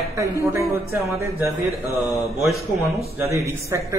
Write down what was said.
একটা ইম্পর্টেন্ট হচ্ছে আমাদের যাদের বয়স্ক মানুষ, যাদের রিস্ক ফ্যাক্টর।